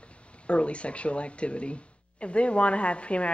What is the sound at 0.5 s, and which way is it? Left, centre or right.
A woman's voice, left.